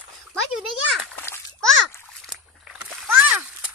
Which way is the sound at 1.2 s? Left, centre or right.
Centre.